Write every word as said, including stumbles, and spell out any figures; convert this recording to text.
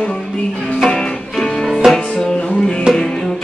Me. Felt so lonely in your.